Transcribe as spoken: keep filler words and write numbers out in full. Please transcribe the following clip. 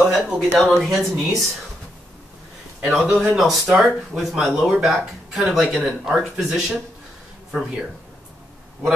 Go ahead, we'll get down on hands and knees. And I'll go ahead and I'll start with my lower back, kind of like in an arch position from here. What